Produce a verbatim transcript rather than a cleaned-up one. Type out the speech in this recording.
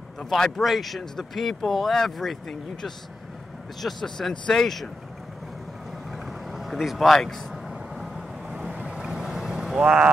The vibrations, the people, everything. You just, it's just a sensation. Look at these bikes. Wow.